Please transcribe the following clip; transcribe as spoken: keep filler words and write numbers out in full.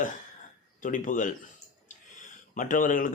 துடிப்புகள். மற்றவர்களுக்கு.